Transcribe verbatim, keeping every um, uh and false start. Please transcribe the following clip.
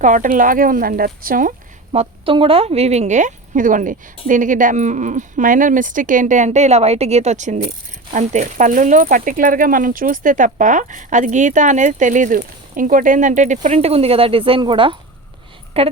Cotton లాగే ఉందండి అచ్చం. మొత్తం కూడా వీవింగే. ఇదిగోండి, దీనికి మైనర్ మిస్టేక్ ఏంటి అంటే ఇలా వైట్ గీత వచ్చింది అంతే. పళ్ళులో పర్టికులర్గా మనం చూస్తే తప్ప అది గీత అనేది తెలీదు. ఇంకోటి ఏంటంటే డిఫరెంట్గా ఉంది కదా డిజైన్ కూడా.